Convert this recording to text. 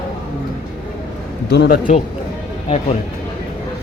দোনোটা চোখ একরে।